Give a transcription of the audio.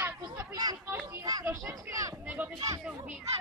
Tu stopień trudności jest troszeczkę inny, bo te psy są większe.